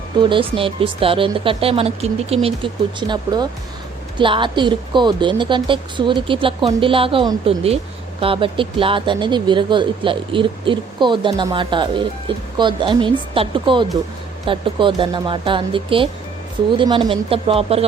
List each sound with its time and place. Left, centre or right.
0.3 s a woman's voice: centre